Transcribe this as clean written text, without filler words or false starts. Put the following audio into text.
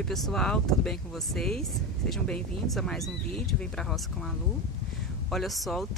Oi pessoal, tudo bem com vocês? Sejam bem-vindos a mais um vídeo, Vem Pra Roça com a Lu. Olha só o